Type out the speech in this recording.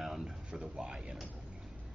For the y interval.